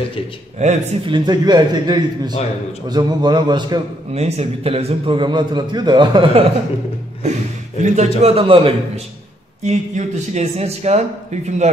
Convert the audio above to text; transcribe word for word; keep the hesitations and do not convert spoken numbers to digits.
Erkek. Hepsi filinta gibi erkekler gitmiş. Aynen hocam. Hocam bu bana başka neyse bir televizyon programını hatırlatıyor da. Filinta gibi adamlarla gitmiş. İlk yurt dışı gezisine çıkan hükümdar.